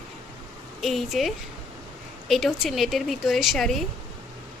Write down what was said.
এই যে এটা হচ্ছে নেটের ভিতরে শাড়ি।